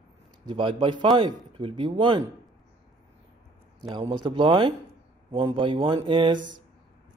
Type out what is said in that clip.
Divide by 5, it will be 1. Now multiply. 1 by 1 is